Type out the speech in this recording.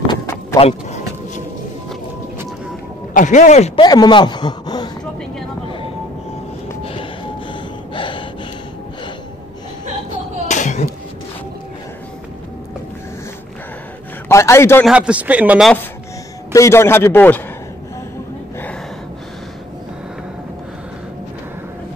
One. I feel like spit in my mouth. Drop it and get another lot. I A, don't have the spit in my mouth. B, don't have your board.